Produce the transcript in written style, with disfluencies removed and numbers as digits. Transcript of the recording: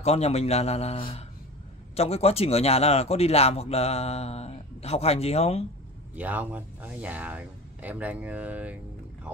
Con nhà mình là trong cái quá trình ở nhà là có đi làm hoặc là học hành gì không? Dạ không anh, ở nhà em đang.